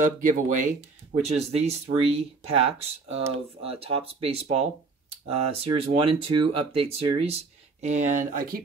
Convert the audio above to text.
Giveaway, which is these three packs of Topps Baseball, Series 1 and 2 update series. And I keep